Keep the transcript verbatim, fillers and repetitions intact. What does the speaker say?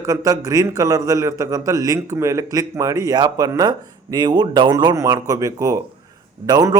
Green ಕಲರ್ದಲ್ಲಿ ಇರ್ತಕ್ಕಂಥ link ಮೇಲೆ click ಮಾಡಿ ಆ್ಯಪನ್ನು ನೀವು ಡೌನ್ಲೋಡ್ ಮಾಡ್ಕೋಬೇಕು. ಡೌನ್ಲೋಡ್.